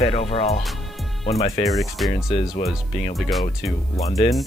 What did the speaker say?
Overall. One of my favorite experiences was being able to go to London.